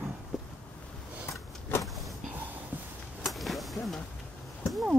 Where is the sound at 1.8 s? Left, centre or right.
Centre.